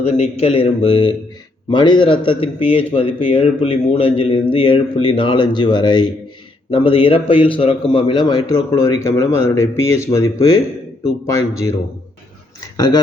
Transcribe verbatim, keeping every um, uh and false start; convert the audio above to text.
Nickel இரும்பு. மனித இரத்தத்தின் பிஹெச் மதிப்பு ஏழு புள்ளி மூணு அஞ்சிலிருந்து ஏழு புள்ளி நாலு அஞ்சு வரை. நமது இரைப்பையில் சுரக்கும் அமிலம் ஹைட்ரோகுளோரிக் அமிலம். அதனுடைய பிஹெச் மதிப்பு two point zero. அதுக்காக.